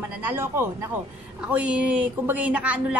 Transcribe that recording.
Mananalo ako. Nako, ako'y, kumbaga, nakaano.